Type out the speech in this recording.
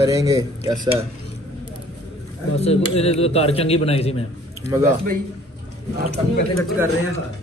करेंगे कैसा है? बस घर चंगी बनाई थी मैं। मजा। भाई आप पैसे खर्च कर रहे हैं।